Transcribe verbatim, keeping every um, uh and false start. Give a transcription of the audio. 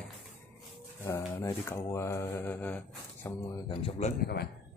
À, nơi đi câu uh, sông gần sông lớn này các bạn.